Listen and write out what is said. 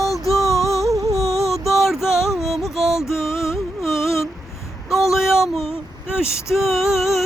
Oldu, darda mı kaldın? Doluya mı düştün?